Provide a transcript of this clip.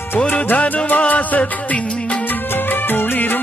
ഒരു ധനുമാസത്തിൻ കുളിരും.